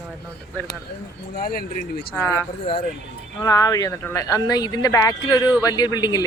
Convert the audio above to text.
വരുന്നത്. മൂന്നാല് എൻട്രി ഉണ്ട് ബീച്ച്. അപ്പുറത്ത് വേറെ എൻട്രി ഉണ്ട്. നമ്മൾ ആ വഴി വന്നിട്ടുള്ളത്. അന്ന് ഇതിന്റെ ബാക്കിലൊരു വലിയൊരു ബിൽഡിംഗ് ഇല്ലേ?